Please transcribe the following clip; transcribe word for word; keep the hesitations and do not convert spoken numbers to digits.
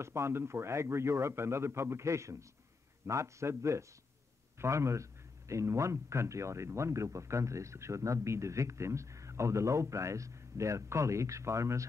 Correspondent for Agri-Europe and other publications. Knott said this. Farmers in one country or in one group of countries should not be the victims of the low price their colleagues, farmers,